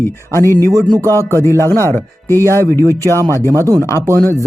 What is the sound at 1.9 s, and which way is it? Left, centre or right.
Speech, left.